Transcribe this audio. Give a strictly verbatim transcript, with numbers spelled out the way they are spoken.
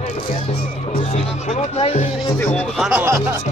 このタイミングで、あの。